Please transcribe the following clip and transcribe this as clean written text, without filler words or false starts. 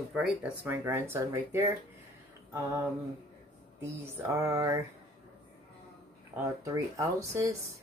Bright, that's my grandson right there. These are 3 ounces.